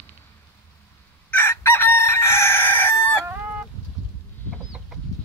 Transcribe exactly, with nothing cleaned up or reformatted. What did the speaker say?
(no speech)